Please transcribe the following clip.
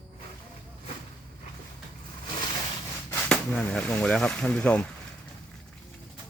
นั่นครับลงไปแล้วครับท่านผู้ชม